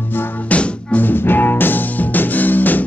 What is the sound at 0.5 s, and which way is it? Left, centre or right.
Music, left.